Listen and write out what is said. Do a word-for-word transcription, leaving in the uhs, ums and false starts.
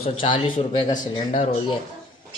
सौ चालीस रुपये का सिलेंडर हो ये।